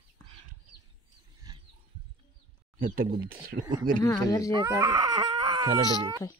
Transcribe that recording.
ఎంత గుద్దుతాడు. అల్లరి చేయకాదు. కలటది.